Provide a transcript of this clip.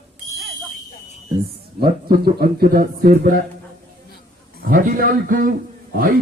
ಮತ್ತೊಂದು ಅಂಕದ ಸೇರ್ಪಡೆ. 14-5.